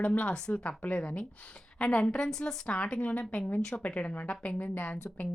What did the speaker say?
అస్సలు తప్పలేదని. అండ్ ఎంట్రన్స్లో స్టార్టింగ్లోనే పెంగ్విన్ షో పెట్టాడనమాట. Penguin dance,